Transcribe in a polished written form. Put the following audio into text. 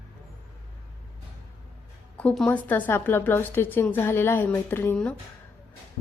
खूप मस्त असा आपला ब्लाऊज स्टिचिंग झालेला आहे मैत्रिणींनो.